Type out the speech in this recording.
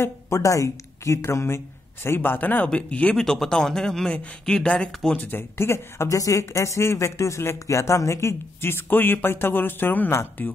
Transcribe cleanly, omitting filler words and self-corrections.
पढ़ाई की टर्म में, सही बात है ना। अब ये भी तो पता होना हमें कि डायरेक्ट पहुंच जाए, ठीक है। अब जैसे एक ऐसे व्यक्ति को सिलेक्ट किया था हमने कि जिसको ये पाइथागोरस थ्योरम ना आती हो।